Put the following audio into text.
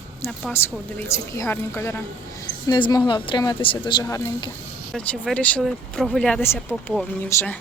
На Пасху, дивіться, які гарні кольори. Не змогла втриматися, дуже гарненьке. Коротше, вирішили прогулятися по повній вже.